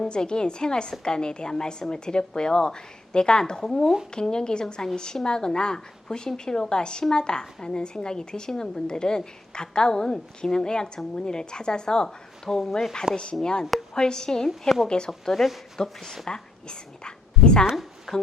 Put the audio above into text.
적인 생활 습관에 대한 말씀을 드렸고요. 내가 너무 갱년기 증상이 심하거나 부신 피로가 심하다라는 생각이 드시는 분들은 가까운 기능의학 전문의를 찾아서 도움을 받으시면 훨씬 회복의 속도를 높일 수가 있습니다. 이상.